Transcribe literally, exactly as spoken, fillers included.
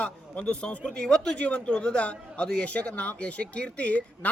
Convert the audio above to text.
ಒಂದು ಸಂಸ್ಕೃತಿ ಇವತ್ತು ಜೀವಂತ ಉಳಿದದ. ಅದು ಯಶ ನಾ ಯಶಕೀರ್ತಿ.